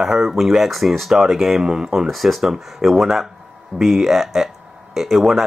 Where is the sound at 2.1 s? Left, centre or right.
Centre.